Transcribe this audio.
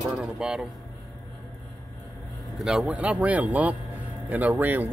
Burn on the bottom. And I ran lump and I ran.